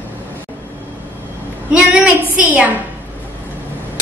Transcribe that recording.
ഇനി ഒന്ന് മിക്സ് ചെയ്യാം.